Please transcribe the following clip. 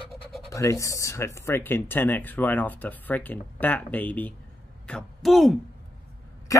But it's a freaking 10x right off the freaking bat, baby. Kaboom!